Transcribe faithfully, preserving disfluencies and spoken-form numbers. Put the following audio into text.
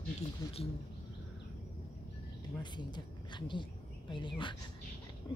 กุ้งกิ้งกุ้งกิ้ง แต่ว่าเสียงจากคันที่ไปเร็ว